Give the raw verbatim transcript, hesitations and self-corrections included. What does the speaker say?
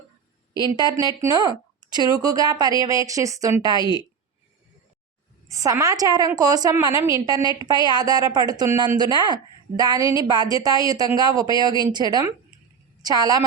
ఇంటర్నెట్ను చురుకుగా పర్యవేక్షిస్తుంటాయి. సమాచారం కోసం మనం ఇంటర్నెట్పై ఆధారపడుతున్నందున దానిని బాధ్యతాయుతంగా ఉపయోగించడం చాలా.